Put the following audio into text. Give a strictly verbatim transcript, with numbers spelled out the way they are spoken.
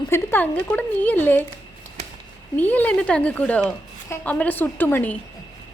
അമ്മേന്റെ തങ്കക്കൂട നീയല്ലേ? നീയല്ലേ എന്റെ തങ്കക്കൂടോ? അമ്മേടെ സുട്ടുമണി.